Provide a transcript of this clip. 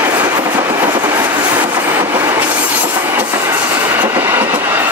(no speech)